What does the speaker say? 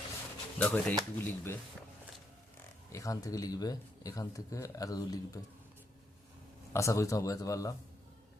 দেখো, এটা এইটুকু লিখবে, এখান থেকে লিখবে, এখান থেকে এতদূর লিখবে। আশা করি তোমার বোঝাতে পারলাম।